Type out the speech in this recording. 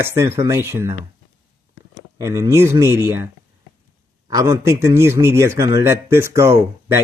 That's the information now. And the news media, I don't think the news media is going to let this go that